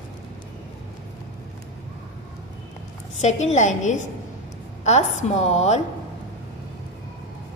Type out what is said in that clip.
Second line is a small.